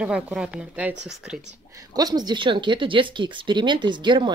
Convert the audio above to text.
Давай аккуратно. Пытается вскрыть. Космос, девчонки, это детские эксперименты из Германии.